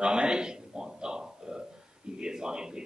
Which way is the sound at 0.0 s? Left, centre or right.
Right.